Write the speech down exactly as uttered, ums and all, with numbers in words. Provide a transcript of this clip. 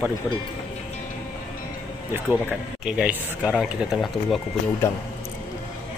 Padu, padu. Let's go makan. Okay guys, sekarang kita tengah tunggu aku punya udang.